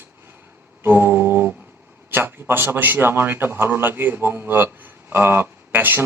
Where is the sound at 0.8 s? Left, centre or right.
Right.